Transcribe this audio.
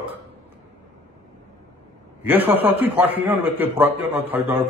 Ես ասացի Փաշինյանը պետք է Փրատյան այդ հայտարարությունը։